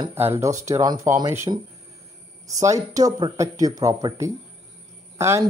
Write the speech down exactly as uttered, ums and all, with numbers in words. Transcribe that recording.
Aldosterone formation, cytoprotective property, and.